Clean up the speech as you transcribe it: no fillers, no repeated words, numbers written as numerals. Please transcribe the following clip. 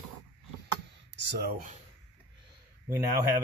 So we now have